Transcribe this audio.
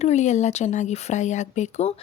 ಈರುಳ್ಳಿ ಎಲ್ಲ ಚೆನ್ನಾಗಿ ಫ್ರೈ ಆಗಬೇಕು.